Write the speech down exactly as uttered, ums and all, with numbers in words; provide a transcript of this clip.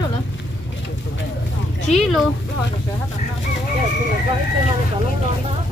Chí luôn.